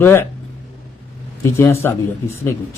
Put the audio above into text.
အတွက်ဒီကျန်စပြီးတော့ဒီစနစ်ကို